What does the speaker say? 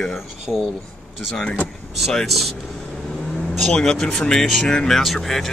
Whole designing sites, pulling up information, master pages.